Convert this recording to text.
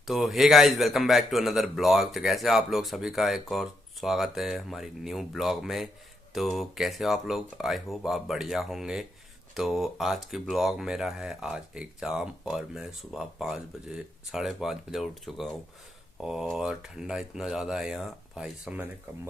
तो hey guys, welcome back to another blog. तो कैसे हो आप लोग, सभी का एक और स्वागत है हमारी न्यू ब्लॉग में। तो कैसे हो आप लोग, I hope आप बढ़िया होंगे। तो आज की ब्लॉग मेरा है आज एग्ज़ाम और मैं सुबह 5 बजे 5:30 बजे उठ चुका हूँ और ठंडा इतना ज़्यादा है यहाँ भाई साहब, मैंने कंबल।